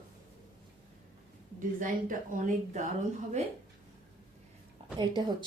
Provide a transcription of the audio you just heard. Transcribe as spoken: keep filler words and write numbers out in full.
ডিজাইনটা অনেক দারুণ হবে। এটা হচ্ছে।